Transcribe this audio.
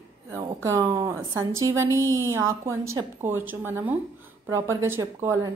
ఒక సంజీవని ఆకు అని చెప్పుకోవచ్చు మనము ప్రాపర్గా చెప్పుకోవాలంటే.